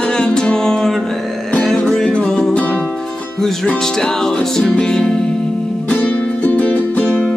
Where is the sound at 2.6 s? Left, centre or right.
Left.